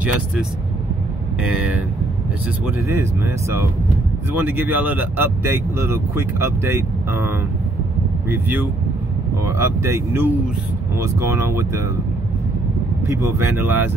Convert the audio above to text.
Justice, and it's just what it is, man. So just wanted to give y'all a little update, little quick update, review or update news on what's going on with the people vandalizing.